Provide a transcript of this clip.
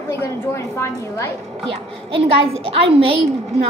Gonna join if I'm here, right? Yeah. And guys, I may not.